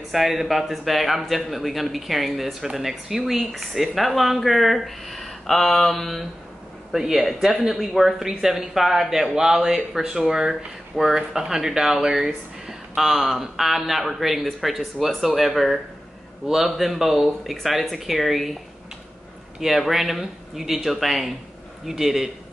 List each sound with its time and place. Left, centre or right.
0.1 s a man's voice: centre
6.9 s a man's voice: centre
19.6 s a man's voice: centre